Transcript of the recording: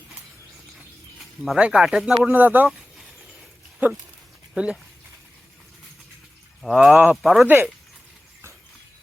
मला काट्यात ना कुठनं जातो? चल चल. हा पार्वती.